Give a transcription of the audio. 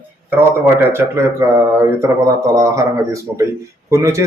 తర్వాత వాటి ఆ చెట్ల యొక్క ఇతర పదార్థాలు ఆహారంగా తీసుకుంటాయి. కొన్ని వచ్చేసి.